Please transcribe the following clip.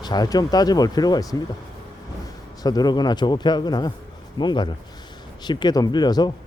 잘 좀 따져볼 필요가 있습니다. 서두르거나 조급해하거나 뭔가를 쉽게 돈 빌려서.